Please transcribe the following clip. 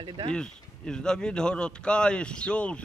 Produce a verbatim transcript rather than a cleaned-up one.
Із, із Давидгородка, із сел.